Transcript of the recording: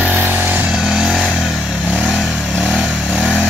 (no speech)